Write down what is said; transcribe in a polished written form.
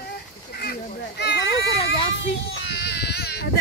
Sì, vabbè. E comunque ragazzi,